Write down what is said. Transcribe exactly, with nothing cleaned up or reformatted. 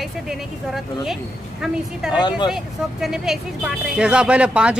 पैसे देने की जरूरत नहीं है, हम इसी तरह से सब जने भी ऐसे ही बांट रहे हैं। जैसा पहले पाँच।